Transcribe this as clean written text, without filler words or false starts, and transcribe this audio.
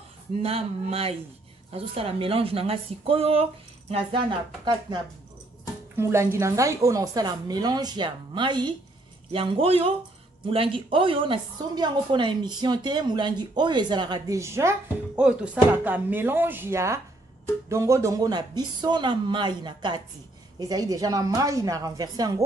Na mai nazosala mélange na ngai sikoyo. Naza na kati na molangi na ngai oyo nakosala mélange ya mai yango oyo. Molangi oyo nasombi yango mpona émission te. Molangi oyo ezalaka déjà oyo tosalaka mélange ya dongodongo na biso na mai na kati. Ezali déjà na mai, na renverse yango.